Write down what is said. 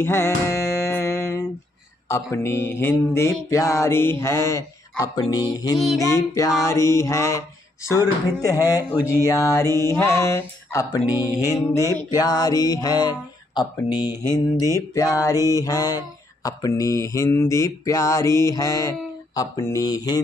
है। अपनी हिंदी प्यारी है, अपनी हिंदी प्यारी है, सुरभित है उजियारी है, अपनी हिंदी प्यारी है, अपनी हिंदी प्यारी है, अपनी हिंदी प्यारी है, अपनी।